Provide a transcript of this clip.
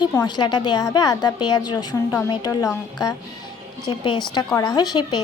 মশলাটা দেওয়া হবে। আদা, পেঁয়াজ, রসুন, টমেটো, লঙ্কা যে পেস্টটা করা হয় সেই।